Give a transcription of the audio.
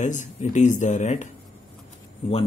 As it is there at 1.